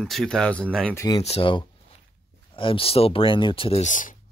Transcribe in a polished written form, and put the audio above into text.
In 2019, so I'm still brand new to this.